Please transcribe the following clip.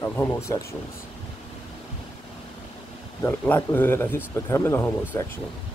of homosexuals. The likelihood of his becoming a homosexual.